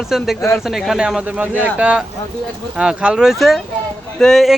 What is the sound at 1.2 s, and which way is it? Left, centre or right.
A man's voice, centre.